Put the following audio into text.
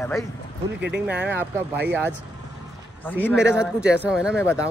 भाई full kiting में आया है आपका भाई। आज सीन मेरे साथ कुछ ऐसा हुआ है ना, मैं बताऊं।